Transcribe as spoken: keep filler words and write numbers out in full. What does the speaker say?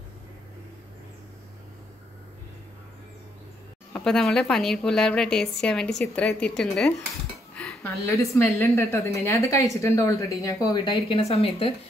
അപ്പോൾ നമ്മൾ പനീർ പുലാവ് ഇവിടെ ടേസ്റ്റ് ചെയ്യാൻ വേണ്ടി ചിത്രം എത്തിയിട്ടുണ്ട്. നല്ലൊരു സ്മെല്ലുണ്ട് കേട്ടോ അതിന്. ഞാൻ ഇത് കഴിച്ചിട്ടുണ്ട് ഓൾറെഡി. ഞാൻ കോവിഡ് ആയിരിക്കുന്ന സമയത്ത്.